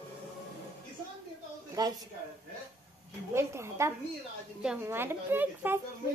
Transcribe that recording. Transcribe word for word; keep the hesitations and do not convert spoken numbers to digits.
Guys मिलते हैं तब जब हमारे ब्रेकफास्ट।